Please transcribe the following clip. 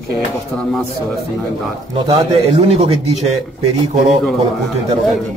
Che porta dal mazzo è fondamentale. Notate, è l'unico che dice pericolo con il punto interrogativo.